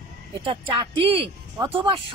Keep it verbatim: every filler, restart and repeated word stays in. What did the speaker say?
এটা চাটি অথবা।